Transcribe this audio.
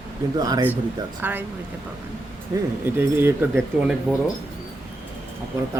কিন্তু 2.5 ভরিতে আছে। 2.5 ভরিতে পাবেন। হ্যাঁ, এটা এই একটা দেখতে অনেক বড়। আপনারা।